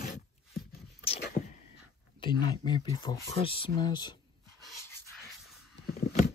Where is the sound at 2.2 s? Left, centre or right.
Centre.